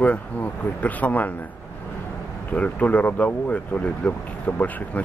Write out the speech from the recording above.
Ну, такое персональное. То ли родовое, то ли для каких-то больших.